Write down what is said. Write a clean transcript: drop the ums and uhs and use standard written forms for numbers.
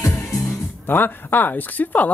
Tá? Ah, esqueci de falar.